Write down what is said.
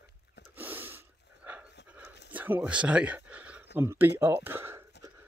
I don't know what to say. I'm beat up.